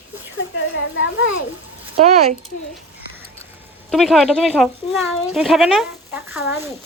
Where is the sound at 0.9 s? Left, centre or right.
Left.